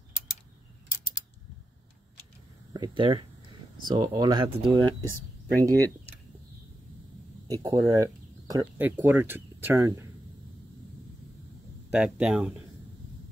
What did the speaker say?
Right there. So all I have to do is bring it a quarter turn back down.